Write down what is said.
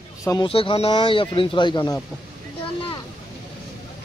समोसे खाना है या फ्रेंच फ्राई खाना है आपको? दोनों।